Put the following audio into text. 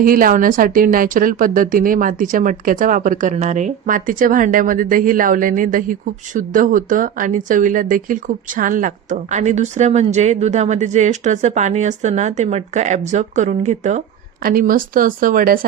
दही लावण्यासाठी नॅचरल पद्धतीने मातीच्या मटक्याचा वापर करणार आहे. मातीच्या भांड्यामध्ये दही लावल्याने दही खूप शुद्ध होतं आणि चवीला देखील खूप छान लागतं. आणि दुसरं म्हणजे दुधामध्ये जे एक्स्ट्राचं पाणी असतं ना, ते मटका ॲब्झॉर्ब करून घेतं आणि मस्त असं वड्यासारखं.